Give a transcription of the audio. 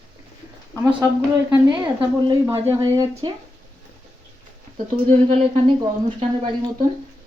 আমার সবগুলো এখানে রাধাবল্লভী ভাজা হয়ে গেছে। তো তৈরি হয়ে গেল এখানে অনুষ্ঠানের বাড়ির মতন।